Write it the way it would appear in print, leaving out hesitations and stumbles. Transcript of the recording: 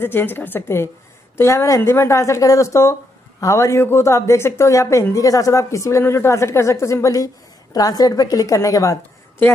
से चेंज कर सकते हैं। तो यहाँ मैंने हिंदी में ट्रांसलेट करा दोस्तों how are you को, तो आप देख सकते हो यहाँ पे हिंदी के साथ साथ आप किसी भी लैंग्वेज में ट्रांसलेट कर सकते हो सिंपली ट्रांसलेट पे क्लिक करने के बाद। तो यहाँ।